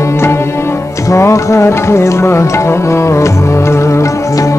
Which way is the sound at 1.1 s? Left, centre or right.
Left.